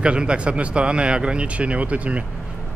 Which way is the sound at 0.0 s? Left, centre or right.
Centre.